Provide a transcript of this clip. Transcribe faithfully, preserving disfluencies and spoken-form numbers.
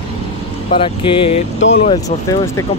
Para que todo lo del sorteo esté completo.